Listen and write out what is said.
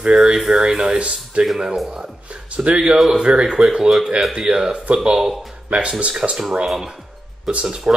Very, very nice. Digging that a lot. So there you go. A very quick look at the Football Maximus Custom ROM with Sense 4.